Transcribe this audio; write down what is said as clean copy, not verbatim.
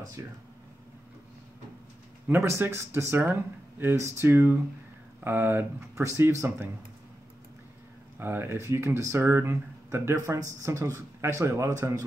Last year. Number 6, discern, is to perceive something. If you can discern the difference, sometimes, actually a lot of times.